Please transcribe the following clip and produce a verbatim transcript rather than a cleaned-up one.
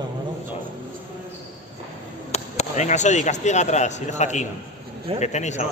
Venga, Sodi, castiga atrás y deja aquí. Que tenéis algo.